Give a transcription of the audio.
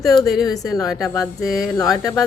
দেরি হয়েছে, 9টা বাজে। 9টা।